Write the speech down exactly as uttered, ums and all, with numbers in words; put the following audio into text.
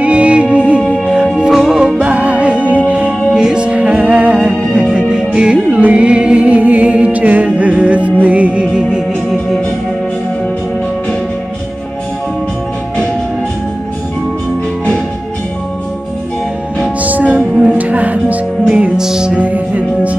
For by his hand he leadeth me. Sometimes mid sins.